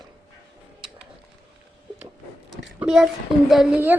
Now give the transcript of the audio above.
Biraz ilerleyelim.